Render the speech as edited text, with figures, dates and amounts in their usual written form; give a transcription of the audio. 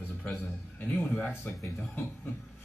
As a president. And anyone who acts like they don't.